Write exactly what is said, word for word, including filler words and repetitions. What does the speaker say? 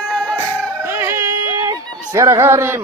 शेरघरी।